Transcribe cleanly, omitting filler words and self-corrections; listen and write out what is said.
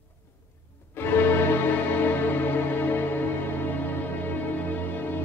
(no speech)